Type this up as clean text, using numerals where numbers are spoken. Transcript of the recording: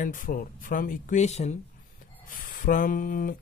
And 4. From equation, from